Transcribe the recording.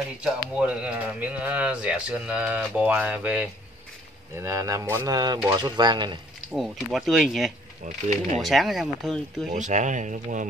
Đi chợ mua được miếng rẻ sườn bò về để là làm món bò sốt vang này này. Ồ, thịt bò tươi nhỉ. Bò tươi này. Mổ sáng ra mà thôi tươi. Mổ sáng này lúc.